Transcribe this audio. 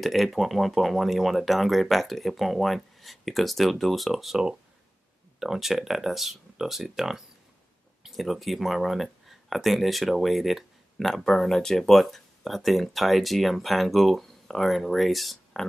To 8.1.1 and you want to downgrade back to 8.1, you can still do so. So don't check that. That's it done. It'll keep on running. I think they should have waited, not burn a J, but I think Taiji and Pangu are in race, and